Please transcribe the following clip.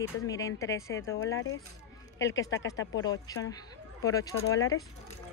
Miren, 13 dólares. El que está acá está por 8 dólares.